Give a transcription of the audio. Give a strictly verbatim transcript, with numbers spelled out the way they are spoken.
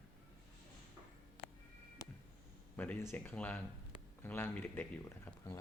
เหมือนได้ยินเสียงข้างล่าง ข้างล่างมีเด็กๆอยู่นะครับข้างล่าง